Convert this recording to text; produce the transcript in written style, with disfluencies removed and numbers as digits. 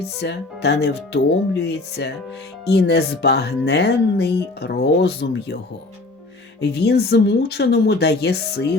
Та не втомлюється, і незбагненний розум його. Він змученому дає силу.